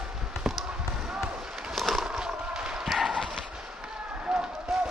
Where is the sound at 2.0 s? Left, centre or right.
Centre.